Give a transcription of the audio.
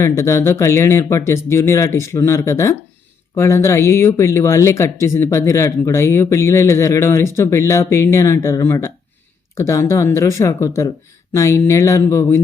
అంటే దాంతో కళ్యాణ్ ఏర్పాటు చేసి జూనియర్ ఆర్టిస్టులు ఉన్నారు కదా, వాళ్ళందరూ అయ్యయ్యో పెళ్ళి వాళ్ళే కట్ చేసింది పందిరాటను కూడా, అయ్యో పెళ్ళిలో ఇలా జరగడం ఇష్టం, పెళ్ళి ఆపేయండి అని అంటారు అనమాట. దాంతో అందరూ షాక్ అవుతారు. నా ఇన్నేళ్ల అనుభవం.